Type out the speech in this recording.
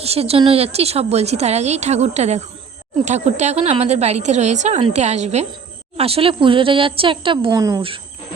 কিসের জন্য যাচ্ছি সব বলছি, তার আগেই ঠাকুরটা দেখো। ঠাকুরটা এখন আমাদের বাড়িতে রয়েছে, আনতে আসবে। আসলে পুজোটা যাচ্ছে একটা বনুর।